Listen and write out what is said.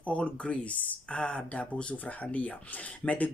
All grace. Ah, May the